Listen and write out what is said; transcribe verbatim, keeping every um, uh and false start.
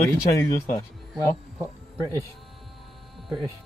Like a Chinese moustache. Well, put British, British.